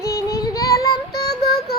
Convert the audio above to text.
জিনিস গেলাম তো গো।